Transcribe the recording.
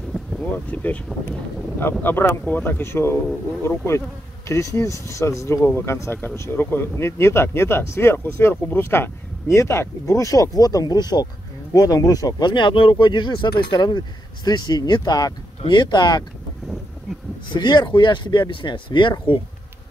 Вот теперь обрамку вот так еще рукой трясни с другого конца, короче. Рукой. Не так, не так. Сверху, сверху бруска. Не так. Брусок, вот он брусок. Вот он брусок. Возьми одной рукой, держи, с этой стороны стряси. Не так, не так. Сверху, я ж тебе объясняю. Сверху.